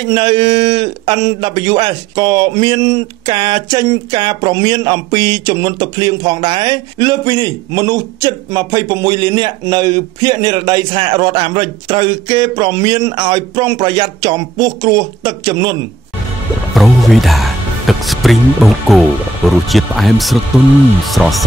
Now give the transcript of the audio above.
នៅ NWS ក៏មានការចេញការព្រមានអំពីចំនួនទឹកភ្លៀងផងដែរ។ លើសពីនេះ មនុស្សជិត26លាននាក់នៅភាគនិរតីសហរដ្ឋអាមេរិកត្រូវគេព្រមានឲ្យប្រុងប្រយ័ត្នចំពោះគ្រោះទឹកជំនន់។ ប្រូវីដាទឹកស្ព្រីងបូកូរសជាតិផ្អែមស្រទន់ស្រស់។